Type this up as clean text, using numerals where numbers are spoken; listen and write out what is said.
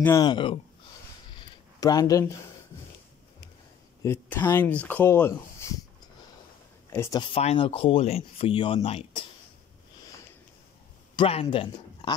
No. Brandon, your time is called. It's the final calling for your night. Brandon.